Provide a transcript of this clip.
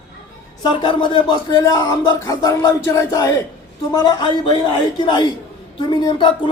सरकारमध्ये बसलेल्या आमदार खासदारांना विचारायचं आहे, तुम्हाला आई बहीण आहे की नाही? तुम्ही नेमका कुणा